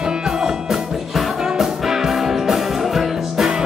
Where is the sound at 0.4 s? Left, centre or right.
Centre.